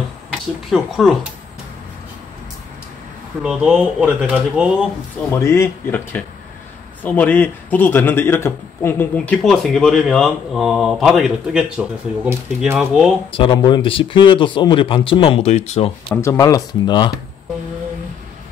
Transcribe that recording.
CPU 쿨러도 오래돼가지고 써멀이 이렇게, 써멀이 부도 됐는데 이렇게 뽕뽕뽕 기포가 생겨버리면 바닥으로 뜨겠죠. 그래서 요건 폐기하고, 잘 안 보이는데 CPU에도 써멀이 반쯤만 묻어있죠. 완전 말랐습니다.